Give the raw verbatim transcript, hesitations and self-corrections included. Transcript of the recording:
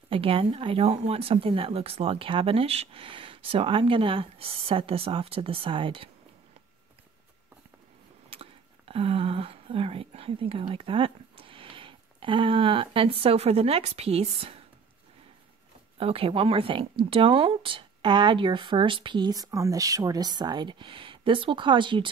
Again, I don't want something that looks log cabinish, so I'm gonna set this off to the side. Uh, all right, I think I like that. Uh, and so for the next piece, okay, one more thing. Don't add your first piece on the shortest side. This will cause you to